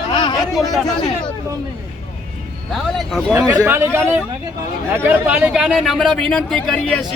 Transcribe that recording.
નગરપાલિકાને નમ્ર વિનંતી કરીએ છીએ.